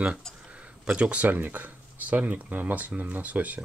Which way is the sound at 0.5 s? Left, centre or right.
Right.